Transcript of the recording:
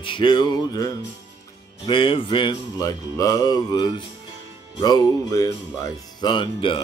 Children, living like lovers, rolling like thunder.